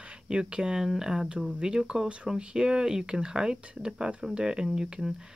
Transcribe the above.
You can do video calls from here. You can hide the pad from there, and you can